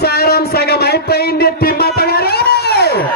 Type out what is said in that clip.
సారం సగం అయిపోయింది తిమ్మప్ప గారు.